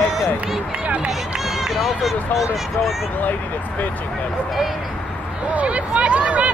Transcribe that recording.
Okay. You can also just hold it and throw it to the lady that's pitching next time. She was watching the right.